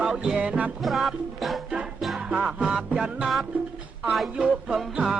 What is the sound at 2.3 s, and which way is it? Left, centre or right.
Music, centre.